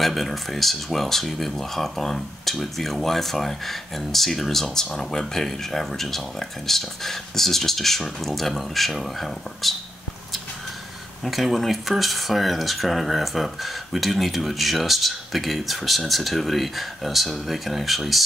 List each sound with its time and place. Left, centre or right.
0.0 s speech: centre
11.2 s speech: centre